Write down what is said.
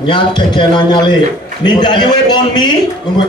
Nya keke na nyale. Mi dadi we bɔn mi.